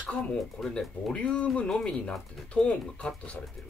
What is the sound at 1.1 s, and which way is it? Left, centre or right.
Speech, left.